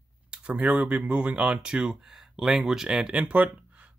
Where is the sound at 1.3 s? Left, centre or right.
Centre.